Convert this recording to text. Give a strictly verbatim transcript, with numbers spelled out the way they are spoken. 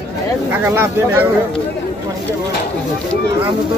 টাকা লাভ দেন।